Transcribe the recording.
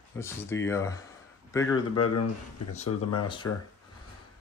This is the bigger of the bedrooms, we consider the master.